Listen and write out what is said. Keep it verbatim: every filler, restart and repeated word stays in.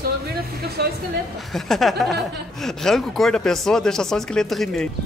Só vira, fica só o esqueleto. Arranca o cor da pessoa, deixa só o esqueleto He-Man.